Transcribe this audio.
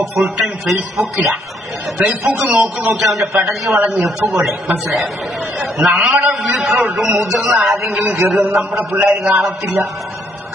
Full time ഫേസ്ബുക്കിലാണ്. Facebook നോക്കി നോക്കി അവന്റെ പെടലി വളഞ്ഞ് എഫ് പോലെ. മനസ്സിലായോ? നമ്മുടെ വീട്ടിലോട്ട് മുതിർന്ന ആരെങ്കിലും കയറുന്നത് നമ്മുടെ പിള്ളേർ കാണത്തില്ല.